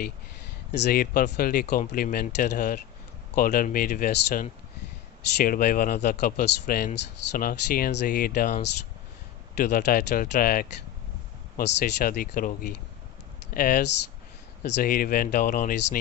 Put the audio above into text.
Zaheer perfectly complimented her, called her mid-western, shared by one of the couple's friends. Sonakshi and Zaheer danced to the title track Mujhse Shaadi Karogi. As Zaheer went down on his knees.